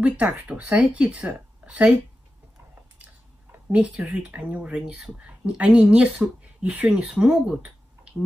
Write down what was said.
Быть так, что сойтиться, вместе жить они уже не еще не смогут.